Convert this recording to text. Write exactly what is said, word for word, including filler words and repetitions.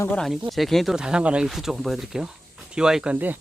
건 아니고 제 개인적으로 다 산 건 아니고 뒤쪽 한번 보여드릴게요. 디와이 건데.